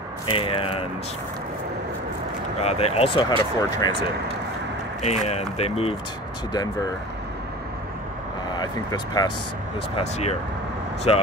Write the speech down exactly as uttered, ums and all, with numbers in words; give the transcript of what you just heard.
And uh, they also had a Ford Transit, and they moved to Denver, uh, I think this past this past year. So.